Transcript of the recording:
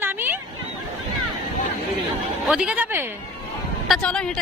আমি ওদিকে যাবে, তা চলো হেঁটে।